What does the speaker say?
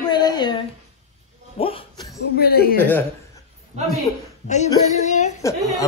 Braid her hair? What? Who braid her hair? Mommy. Are you braiding your hair?